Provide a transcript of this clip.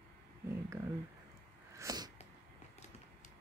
Here you go.